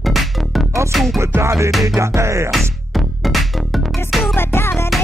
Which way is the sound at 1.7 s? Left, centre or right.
Centre.